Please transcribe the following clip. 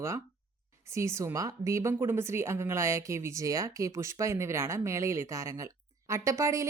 C Suma, ദീപം കുടുംബശ്രീ അംഗങ്ങളായ K വിജയ, K Pushpa എന്നിവരാണ് മേളയിലെ താരങ്ങൾ. അട്ടപ്പാടിയിലെ.